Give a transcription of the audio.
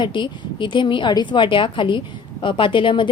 इथे मी 2.5 वाट्या खाली पातेल्यामध्ये.